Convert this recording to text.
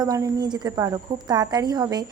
বানিয়ে নিয়ে যেতে পারো, খুব তাড়াতাড়ি হবে।